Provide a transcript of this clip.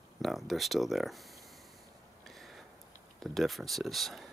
No, they're still there. The difference is